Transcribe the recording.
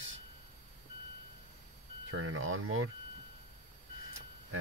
Turn it on mode.